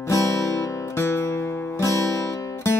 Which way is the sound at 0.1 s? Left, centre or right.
Left.